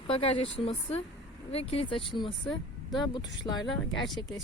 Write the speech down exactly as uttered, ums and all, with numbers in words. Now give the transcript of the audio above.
Bagaj açılması ve kilit açılması da bu tuşlarla gerçekleşiyor.